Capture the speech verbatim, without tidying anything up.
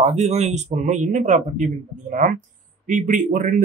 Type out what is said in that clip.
அதுதான் யூஸ் பண்ணணும். என்ன ப்ராப்பர்ட்டி அப்படின்னு பார்த்தீங்கன்னா, இப்படி ஒரு ரெண்டு.